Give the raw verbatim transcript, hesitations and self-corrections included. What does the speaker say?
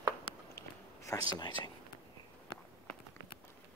Fascinating.